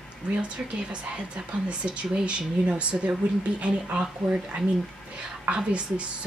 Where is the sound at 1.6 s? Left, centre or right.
Right.